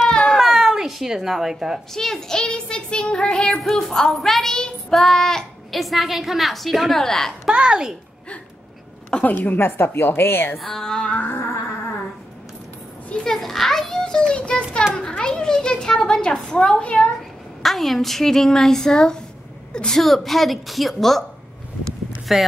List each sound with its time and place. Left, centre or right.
0.3 s cat: centre
2.0 s child singing: centre
4.9 s a woman's voice: centre
7.5 s a child's voice: centre
9.2 s a woman's voice: left
10.6 s speech: centre
13.2 s children playing: centre
15.0 s a sound: centre
17.6 s a woman's voice: centre
22.3 s a woman's voice: centre